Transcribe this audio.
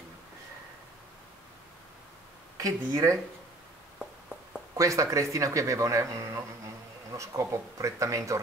Che dire? Questa crestina qui aveva uno scopo prettamente